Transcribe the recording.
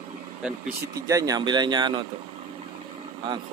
Dan PC3 nya ambilnya anu tuh.